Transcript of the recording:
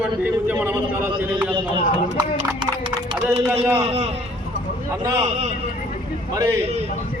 ఉద్యమ నమస్కారాలు తెలియజేస్తున్నాను. అదేవిధంగా అన్న మరి.